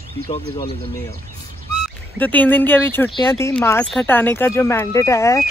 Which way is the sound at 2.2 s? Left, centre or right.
Centre.